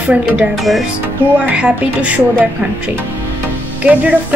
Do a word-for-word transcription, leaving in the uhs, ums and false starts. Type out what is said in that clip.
Friendly drivers who are happy to show their country. Get rid of.